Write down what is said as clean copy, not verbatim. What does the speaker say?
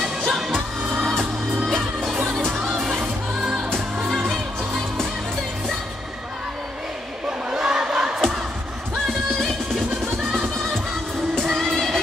Finally, you put my love on top.